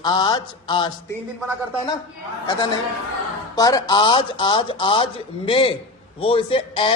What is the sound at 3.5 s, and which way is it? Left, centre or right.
Speech, centre.